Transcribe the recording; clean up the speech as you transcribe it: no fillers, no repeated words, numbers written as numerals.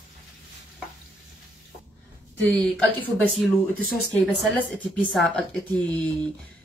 እቲ ቀልጢፉ በሲሉ እቲ ሶስ ከይበሰለስ እቲ ፒሳ እቲ።